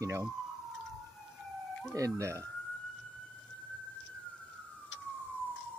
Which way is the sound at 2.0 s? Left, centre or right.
Right.